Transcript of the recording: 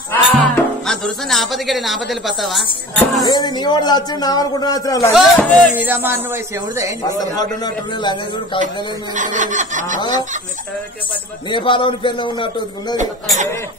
మా దురసని ఆపదకి ఆపదలు పత్తావా? ఏది నీ వాడు వచ్చిండు అనుకుంటున్నా. ఇదమ్మా నువ్వు శివుడిదే. అసలు పడ్డున్నట్టు లంగ చూడు, కదలలేదు. నేపాలోని పెన్న ఉన్నట్టు ఉన్నది.